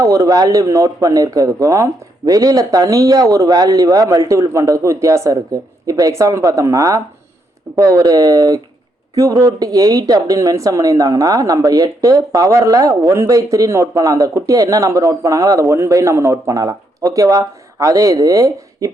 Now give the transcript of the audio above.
ஒரு value note பண்ணியிருக்கிறதுக்கும் வெளியில் தனியாக ஒரு வேல்யூவை மல்டிபிள் பண்ணுறதுக்கும் வித்தியாசம் இருக்குது. இப்போ எக்ஸாம்பிள் பார்த்தோம்னா, இப்போ ஒரு கியூப் ரூட் 8 அப்படின்னு மென்ஷன் பண்ணியிருந்தாங்கன்னா நம்ம 8 பவரில் 1/3 நோட் பண்ணலாம். அந்த குட்டியாக என்ன நம்பர் நோட் பண்ணாங்களோ அதை 1 பை நம்ம நோட் பண்ணலாம். ஓகேவா? அதே இது.